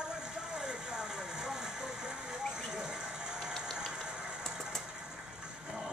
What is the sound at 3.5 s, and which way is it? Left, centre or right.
Vehicle, centre.